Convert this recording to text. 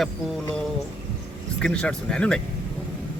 యాప్లో screen shots ఉన్నాయి, అన్నీ ఉన్నాయి.